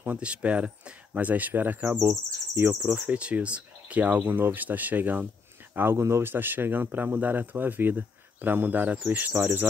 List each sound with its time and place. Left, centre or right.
0.0 s speech: right
2.8 s speech: centre
5.8 s speech: right